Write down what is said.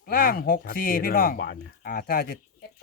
ล่าง64พี่น้อง บาทเนี่ย ถ้าจะ